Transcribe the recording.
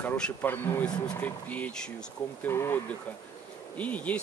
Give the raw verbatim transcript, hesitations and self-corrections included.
Хороший парной с русской печью, с комнатой отдыха. И есть.